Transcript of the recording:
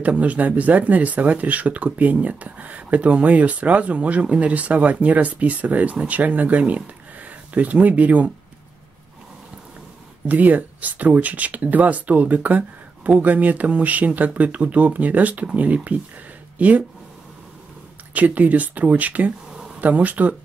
Нужно обязательно рисовать решетку Пеннета. Поэтому мы ее сразу можем и нарисовать, не расписывая изначально гаметы. То есть мы берем две строчечки, два столбика по гаметам мужчин, так будет удобнее, да, чтобы не лепить. И 4 строчки, потому что